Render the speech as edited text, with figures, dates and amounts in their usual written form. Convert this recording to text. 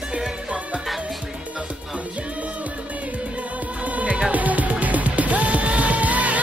Is there anyone that actually doesn't know? Okay, go.